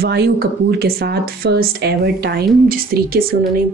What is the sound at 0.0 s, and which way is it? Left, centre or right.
A woman's voice, right.